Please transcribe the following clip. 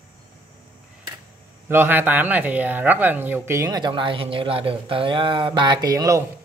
Lô 28 này thì rất là nhiều kiến ở trong đây, hình như là được tới 3 kiến luôn.